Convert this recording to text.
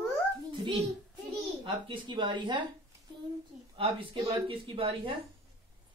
3। अब किसकी बारी है? 3 की। अब इसके बाद किसकी बारी है?